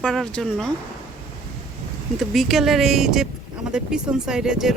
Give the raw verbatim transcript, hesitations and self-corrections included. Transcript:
পাড়ার জন্য। কিন্তু বিকেলের এই যে আমাদের পিছন সাইডে যে।